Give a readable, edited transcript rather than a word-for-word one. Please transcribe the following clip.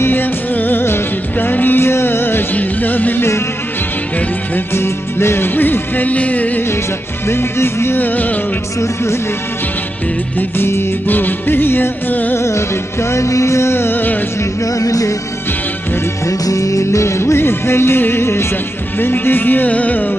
بالكانيا جينا ملي تركبي لوي هليزة من دبيا وكسر قلي بتبي بوبيا بالكانيا جينا ملي تركبي لوي هليزة من دبيا.